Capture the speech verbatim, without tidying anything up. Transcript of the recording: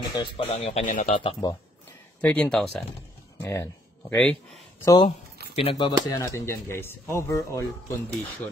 Meters pa lang yung kanya natatakbo. thirteen thousand. Ayan. Okay? So, pinagbabasehan natin dyan guys, overall condition.